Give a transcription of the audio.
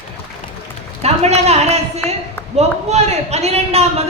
தமிழக அரசு ஒவ்வொரு 12ஆம் வகுப்பு.